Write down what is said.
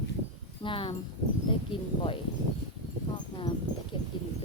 งามได้กินบ่อย งอกงามได้เก็บกิน